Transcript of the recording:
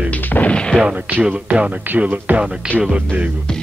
Down to kill a, down to kill a, down to kill a nigga.